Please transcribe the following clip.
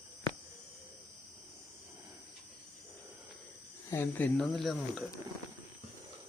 ഞാൻ തിന്നുന്നില്ല എന്നുണ്ട്.